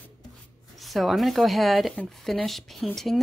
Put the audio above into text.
So I'm going to go ahead and finish painting.